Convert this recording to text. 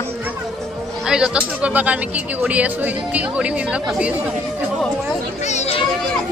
আমি জোতা চুৰ কৰিবৰ কাৰণে কি কি কৰি আছো, কি কৰিম সেইবিলাক ভাবি আছো।